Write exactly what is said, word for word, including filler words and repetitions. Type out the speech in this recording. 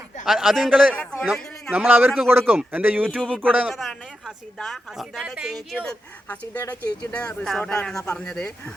അ- അത് നിങ്ങൾ നമ്മൾ അവർക്ക് കൊടുക്കും. എന്റെ യൂട്യൂബിൽ കൂടെ. ാണ് ഹസിത. ഹസിതയുടെ ചേച്ചിയുടെ ഹസിതയുടെ ചേച്ചിയുടെ റിസോർട്ടാണെന്നാ പറഞ്ഞത്.